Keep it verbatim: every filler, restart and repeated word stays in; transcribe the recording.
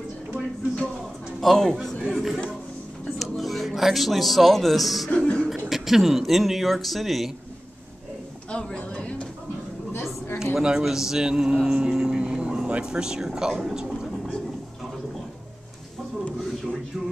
Oh, I actually saw this in New York City. Oh, really? This or When I was in my first year of college.